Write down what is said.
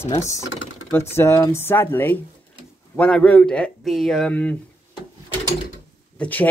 But sadly, when I rode it, the chain